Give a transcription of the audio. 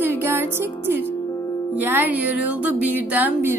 Gerçektir. Yer yarıldı birdenbire.